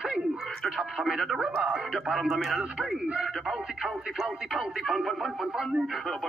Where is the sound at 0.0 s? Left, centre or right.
Centre.